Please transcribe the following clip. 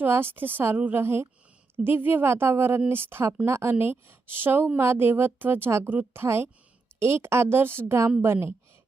સ્વાસ્થ્ય સારું રહે, દિવ્ય વાતાવરણની સ્થાપના અને સૌમાં દેવત્વ જાગૃત થાય, એક આદર્શ ગામ બને.